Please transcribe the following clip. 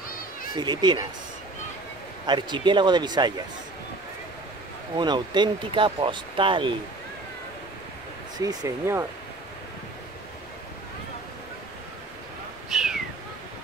Filipinas, archipiélago de Visayas. Una auténtica postal. Sí, señor.